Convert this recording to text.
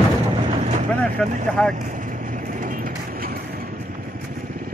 ربنا يخليك يا حاج.